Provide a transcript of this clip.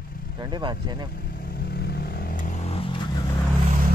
झन्डै भाँचिएन।